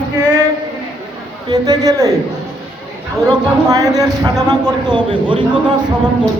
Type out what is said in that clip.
কে পেতে গেলে ওরকম মায়েদের সাধনা করতে হবে, হরিকথা শ্রবণ করতে।